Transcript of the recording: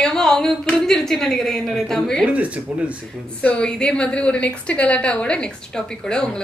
அவங்களுக்கு புரிஞ்சிருச்சுன்னு நினைக்கிறேன் என்னோட தமிழ். புரிஞ்சிருச்சு, புரிஞ்சிருச்சு, புரிஞ்சிருச்சு. சோ இதே மாதிரி ஒரு நெக்ஸ்ட் கலாட்டாவோட நெக்ஸ்ட் டாபிக்கோட உங்களை.